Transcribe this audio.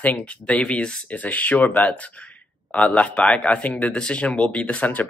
Think Davies is a sure bet at left back. I think the decision will be the centre.